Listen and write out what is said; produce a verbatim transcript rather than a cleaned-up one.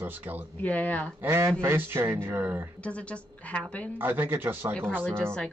Exoskeleton. Yeah. And face changer. Does it just happen? I think it just cycles through. It probably just cycles.